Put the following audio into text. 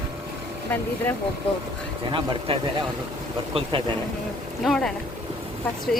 ಬಂದಿದ್ರೆ ಹೋಗ್ಬೋದು. ಜನ ಬರ್ತಾ ಇದ್ದಾರೆ, ಅವರು ಬರ್ಕೊಳ್ತಾ ಇದ್ದಾರೆ. ನೋಡೋಣ ಫಸ್ಟ್.